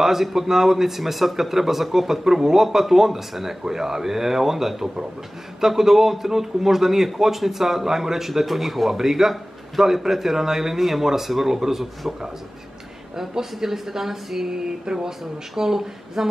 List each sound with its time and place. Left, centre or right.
0.0 s speech: centre
13.1 s speech: centre
14.5 s a sound: right
15.5 s speech: centre